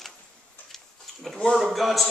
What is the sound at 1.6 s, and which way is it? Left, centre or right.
Speech, centre.